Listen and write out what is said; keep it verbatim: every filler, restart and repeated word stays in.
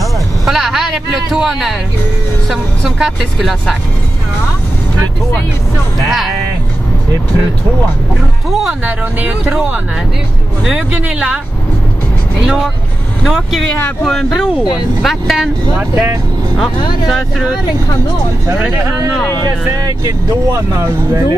Kolla, här är plutoner. Som, som Katti skulle ha sagt. Ja, Pluton. Säger så. Nej, det är proton. Protoner och neutroner. Nu, Gunilla. Nu, nu åker vi här på en bro. Vatten. Vatten. Ja, så här ser det ut. Det här är en kanal. Ja, men det här är säkert Donau.